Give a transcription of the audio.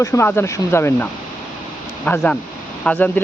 সময় আজানের সময় যাবেন না, আজান আজান দিলে।